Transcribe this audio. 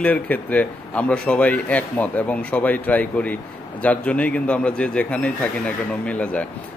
মিলের ক্ষেত্রে আমরা সবাই একমত এবং সবাই ট্রাই করি, যার জন্যই কিন্তু আমরা যে যেখানেই থাকি না কেন মিলে যায়।